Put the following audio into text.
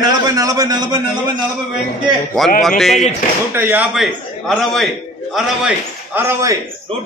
40 40 40 40 Venky. 140. 150 60 60 60.